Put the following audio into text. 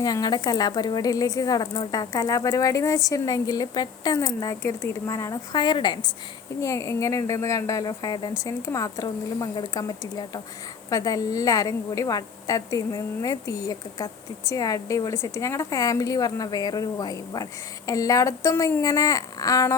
ഞങ്ങളുടെ കലാപരിപാടിയിലേക്ക് കടന്നു കേട്ടോ. കലാപരിപാടി എന്ന് വെച്ചിട്ടുണ്ടെങ്കിൽ പെട്ടെന്ന് ഉണ്ടാക്കിയൊരു തീരുമാനമാണ് ഫയർ ഡാൻസ്. ഇനി എങ്ങനെയുണ്ടെന്ന് കണ്ടാലോ ഫയർ ഡാൻസ്. എനിക്ക് മാത്രം ഒന്നിലും പങ്കെടുക്കാൻ പറ്റില്ല കേട്ടോ. അപ്പോൾ അതെല്ലാവരും കൂടി വട്ടത്തിൽ നിന്ന് തീയൊക്കെ കത്തിച്ച് അടിപൊളി സെറ്റ്. ഞങ്ങളുടെ ഫാമിലി പറഞ്ഞാൽ വേറൊരു വൈബാണ്. എല്ലായിടത്തും ഇങ്ങനെ ആണോ?